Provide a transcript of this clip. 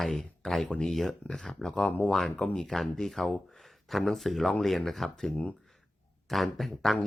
ไกลกว่านี้เยอะนะครับ แล้วก็เมื่อวานก็มีการที่เขาทำหนังสือร้องเรียนนะครับ ถึง การแต่งตั้ง